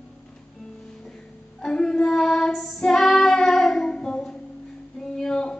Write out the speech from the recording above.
I'm not saddle and you're.